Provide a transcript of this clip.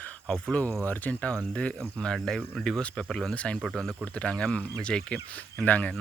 அவ்வளோ அர்ஜென்ட்டாக வந்து டிவோர்ஸ் பேப்பரில் வந்து சைன் போட்டு வந்து கொடுத்துட்டாங்க விஜய்க்கு. இந்தாங்க.